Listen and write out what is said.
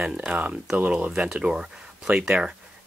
And the little Aventador plate there.